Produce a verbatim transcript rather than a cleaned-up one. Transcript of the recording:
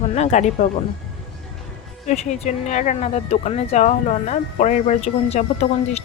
না, গাড়ি পাবো না। তো সেই জন্যে আর রানাদার দোকানে যাওয়া হলো না। পরের বার যখন যাবো তখন চেষ্টা।